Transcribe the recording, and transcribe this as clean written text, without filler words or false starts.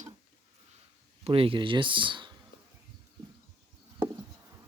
Buraya gireceğiz.